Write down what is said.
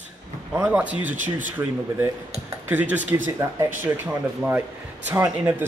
I like to use a tube screamer with it because it just gives it that extra kind of like tightening of the